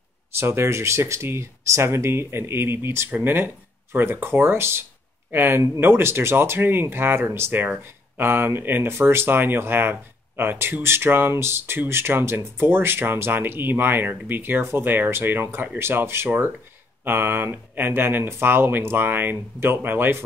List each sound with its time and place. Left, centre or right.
0.3 s speech: right